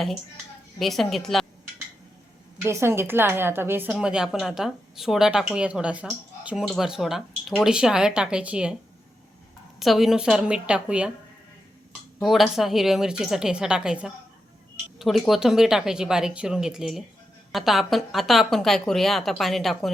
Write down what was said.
आहे. बेसन घेतलं आहे. आता बेसनमध्ये आपण आता सोडा टाकूया, थोडासा चिमूटभर सोडा. थोडीशी हळद टाकायची आहे. चवीनुसार मीठ टाकूया. थोडासा हिरव्या मिरचीचा ठेचा टाकायचा. थोडी कोथिंबीर टाकायची बारीक चिरून घेतलेली. आता आपण काय करूया, आता पाणी टाकून.